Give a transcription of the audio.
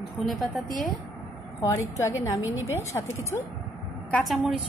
ধনে পাতা দিয়ে হওয়ার একটু আগে নামিয়ে নিবে, সাথে কিছু কাঁচামরিচ।